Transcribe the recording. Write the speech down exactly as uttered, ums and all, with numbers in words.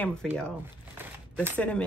For y'all. The cinnamon.